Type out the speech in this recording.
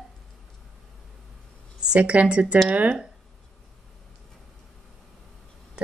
Second to third.